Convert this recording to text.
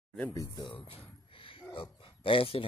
Them big dogs. A Basset.